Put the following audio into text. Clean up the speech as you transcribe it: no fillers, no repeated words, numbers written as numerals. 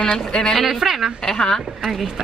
En el freno. Ajá. Aquí está.